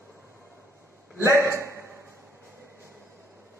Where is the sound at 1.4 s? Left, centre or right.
Right.